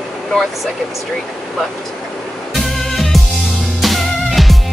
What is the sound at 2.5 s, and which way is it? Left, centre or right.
Music, centre.